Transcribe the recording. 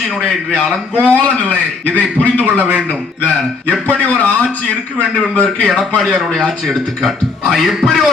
இன்றைய அலங்கோல நிலை, இதை புரிந்து கொள்ள வேண்டும். எப்படி ஒரு ஆட்சி இருக்க வேண்டும் என்பதற்கு எடப்பாடியாருடைய ஆட்சி எடுத்துக்காட்டு. எப்படி ஒரு